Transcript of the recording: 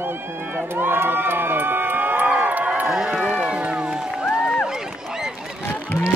Turns all the way to the bottom.